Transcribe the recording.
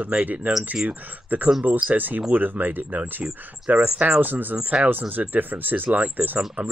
Made it known to you. The Khunbul says he would have made it known to you. There are thousands and thousands of differences like this. I'm